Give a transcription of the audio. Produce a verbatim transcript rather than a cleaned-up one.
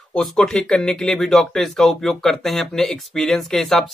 उसको ठीक करने के लिए भी डॉक्टर इसका उपयोग करते हैं अपने एक्सपीरियंस के हिसाब से।